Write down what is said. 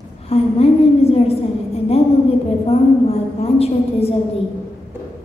Hi, my name is Arsenia, and I will be performing my Concerto Lee.